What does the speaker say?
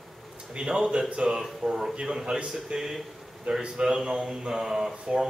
We know that for given helicity, there is well-known form.